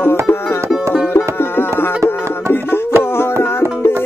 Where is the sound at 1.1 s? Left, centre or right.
Left.